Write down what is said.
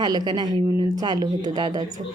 झालं का नाही म्हणून चालू होतं दादाचं.